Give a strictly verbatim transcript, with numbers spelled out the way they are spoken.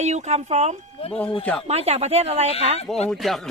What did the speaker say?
You come from? บ่ฮู้จัก มาจากประเทศอะไรคะ บ่ฮู้จัก